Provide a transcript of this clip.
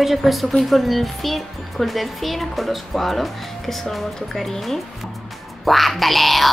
Poi c'è questo qui col delfino e con lo squalo, che sono molto carini. Guarda Leo!